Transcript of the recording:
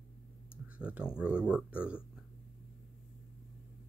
That don't really work, does it?